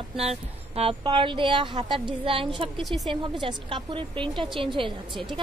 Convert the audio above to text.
আপনার পার্ল দেয়া, হাতার ডিজাইন সবকিছুই সেম হবে, জাস্ট কাপড়ের প্রিন্টটা চেঞ্জ হয়ে যাচ্ছে, ঠিক।